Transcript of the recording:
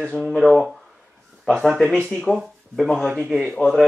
Es un número bastante místico. Vemos aquí que otra